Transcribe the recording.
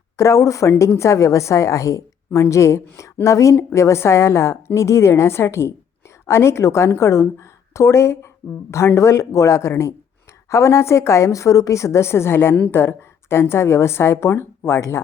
Crowd फंडिंगचा व्यवसाय आहे, म्हणजे नवीन व्यवसायाला निधी देण्यासाठी अनेक लोकांकडून थोडे भांडवल गोळा करणे. हवनाचे कायमस्वरूपी सदस्य झाल्यानंतर त्यांचा व्यवसाय पण वाढला.